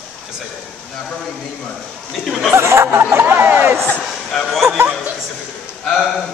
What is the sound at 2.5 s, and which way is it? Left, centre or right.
Speech, right.